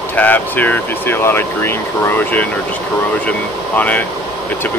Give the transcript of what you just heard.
Tabs here, if you see a lot of green corrosion or just corrosion on it, it typically